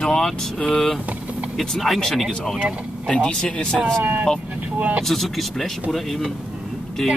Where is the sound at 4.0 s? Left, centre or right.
Right.